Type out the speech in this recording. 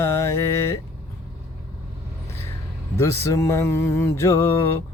દુશ્મન જો.